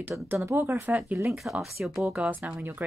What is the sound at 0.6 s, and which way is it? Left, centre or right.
Speech, right.